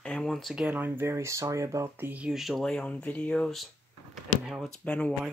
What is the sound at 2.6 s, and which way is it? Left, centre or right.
Speech, centre.